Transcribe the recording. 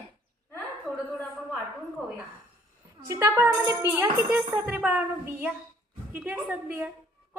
हा, थोडं थोडं आपण वाटून खाऊया. सीताफळामध्ये बिया किती असतात रे बाळांनो? बिया किती असतात बिया?